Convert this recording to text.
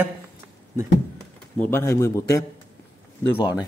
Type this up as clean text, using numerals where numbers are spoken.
Này, một bát 20 một tép. Đôi vỏ này.